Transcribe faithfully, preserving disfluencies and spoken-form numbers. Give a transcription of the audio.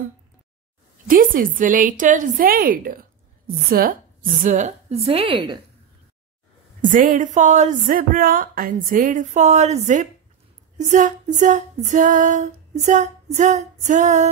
This is the letter Z. Z, Z, Z. Z for zebra and Z for zip. Z, Z, Z, Z, Z, Z.